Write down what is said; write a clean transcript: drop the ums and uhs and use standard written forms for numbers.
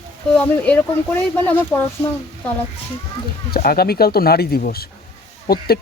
তো আমি এরকম করেই মানে আমার পড়াশোনা চালাচ্ছি, দেখি। আচ্ছা, আগামীকাল তো নারী দিবস, প্রত্যেক।